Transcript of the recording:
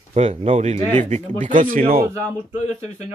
No, really, leave because he know. Hozzá, most össze-vissza.